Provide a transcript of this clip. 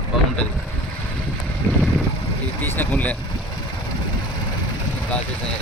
బాగుంటుంది. ఇవి తీసిన గుండ్లే కాల్చేసిన.